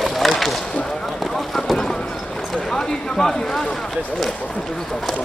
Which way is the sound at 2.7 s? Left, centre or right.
Centre.